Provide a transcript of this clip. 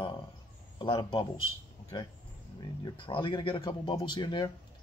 A lot of bubbles, okay? I mean, you're probably going to get a couple bubbles here and there.